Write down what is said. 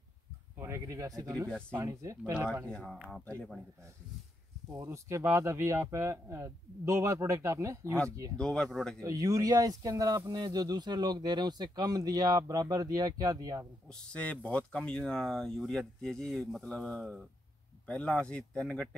और एग्री 82 दोनों एग्री 82 पानी से पहले पानी से। हाँ, पहले पानी से पाया ਸੀ। और उसके बाद अभी आप दो बार प्रोडक्ट आपने यूज किया? दो बार प्रोडक्ट। तो यूरिया इसके अंदर आपने जो दूसरे लोग दे रहे हैं उससे कम दिया, बराबर दिया, क्या दिया आपने? उससे बहुत कम यूरिया दी है जी। मतलब ਪਹਿਲਾਂ ਅਸੀਂ ਤਿੰਨ ਗੱਟੇ।